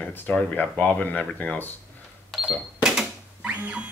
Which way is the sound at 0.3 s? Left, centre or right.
Left.